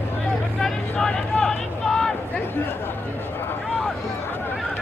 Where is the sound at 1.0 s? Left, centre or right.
Centre.